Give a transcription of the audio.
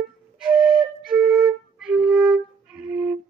(no speech)